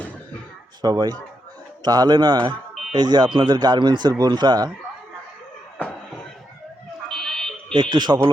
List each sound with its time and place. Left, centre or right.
0.8 s speech: right
7.1 s fire alarm: centre
7.7 s speech: right